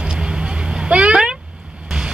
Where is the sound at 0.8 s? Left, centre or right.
Right.